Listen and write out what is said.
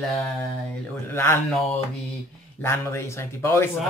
L'anno degli Spaghetti Boys.